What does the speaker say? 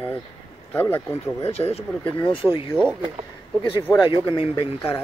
¿Sabe? La controversia de eso, porque no soy yo, porque si fuera yo que me inventara.